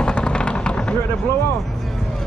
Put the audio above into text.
You heard that blow off?